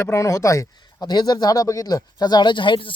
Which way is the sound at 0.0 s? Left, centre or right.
Left.